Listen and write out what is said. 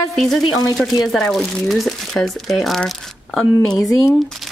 These are the only tortillas that I will use because they are amazing.